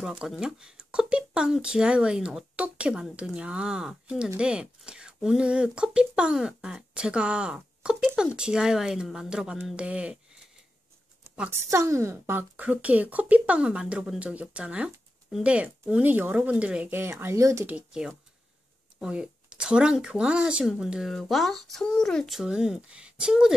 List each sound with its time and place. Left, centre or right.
0.0 s speech: centre